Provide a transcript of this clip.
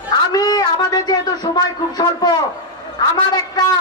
আমাদের যেহেতু সময় খুব স্বল্প, আমার একটা